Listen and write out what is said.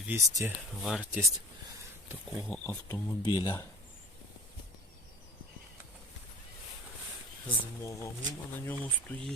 200 вартість такого автомобіля. Зимова гума на ньому стоїть.